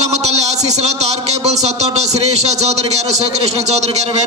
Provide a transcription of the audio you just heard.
తల్లి ఆశీస్సులతో ఆర్కేబుల్ సత్తోట శిరీష చౌదరి గారు, శివకృష్ణ చౌదరి గారు.